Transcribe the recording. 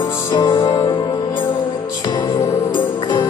Show your true.